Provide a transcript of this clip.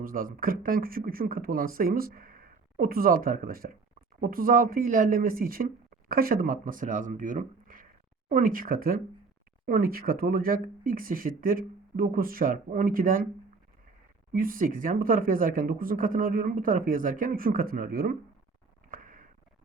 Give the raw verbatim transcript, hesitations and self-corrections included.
Lazım. kırktan küçük üçün katı olan sayımız otuz altı arkadaşlar. otuz altı ilerlemesi için kaç adım atması lazım diyorum. on iki katı. on iki katı olacak. X eşittir dokuz çarpı on ikiden yüz sekiz. Yani bu tarafı yazarken dokuzun katını arıyorum. Bu tarafı yazarken üçün katını arıyorum.